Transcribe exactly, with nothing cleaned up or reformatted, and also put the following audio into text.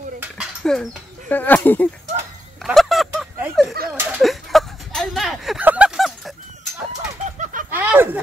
Ey, maje.